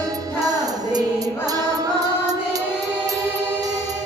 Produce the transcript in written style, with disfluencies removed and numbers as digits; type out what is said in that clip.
ದೇವಮಾತೆ.